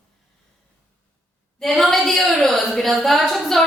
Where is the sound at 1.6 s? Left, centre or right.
Centre.